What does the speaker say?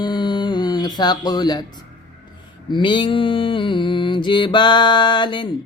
সাকুলাত মিন জিবালিন।